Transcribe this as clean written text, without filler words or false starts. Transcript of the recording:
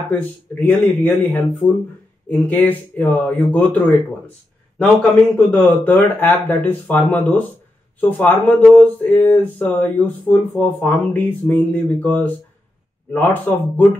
Is really, really helpful in case you go through it once. Now coming to the third app, that is Pharmadost. So Pharmadost is useful for PharmDs mainly because lots of good